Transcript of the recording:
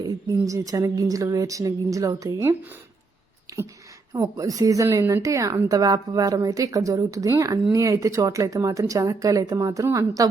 శనగ గింజలు, వేరుశనగ గింజలు అవుతాయి. సీజన్లో ఏంటంటే అంత వ్యాపారం అయితే ఇక్కడ జరుగుతుంది. అన్నీ అయితే చోట్ల అయితే మాత్రం శనక్కాయలు అయితే మాత్రం అంతా.